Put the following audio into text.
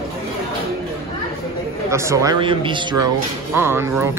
The Solarium Bistro on Royal.